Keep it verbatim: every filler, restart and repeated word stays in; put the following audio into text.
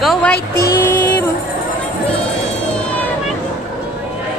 Go White Team!